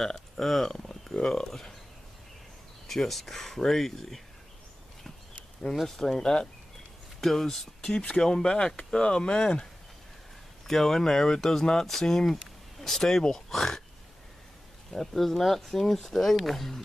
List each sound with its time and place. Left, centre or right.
0.4 s speech: centre
0.7 s a sound: centre
1.1 s speech: centre
2.9 s speech: centre
5.9 s speech: centre
10.7 s speech: centre
14.9 s speech: centre